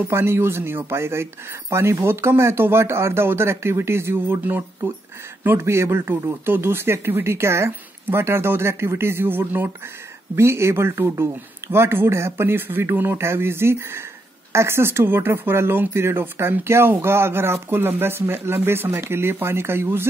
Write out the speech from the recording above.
पानी यूज नहीं हो पाएगा, पानी बहुत कम है। तो what are the other activities you would not be able to do? तो दूसरी एक्टिविटी क्या है? What are the other activities you would not be able to do? What would happen if we do not have easy access to water for a long period of time? क्या होगा अगर आपको लंबे समय के लिए पानी का यूज।